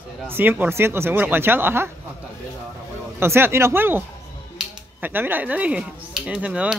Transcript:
100% seguro, pachado, ajá. O sea, tira fuego. Ahí está, mira, ahí te dije. El encendedor.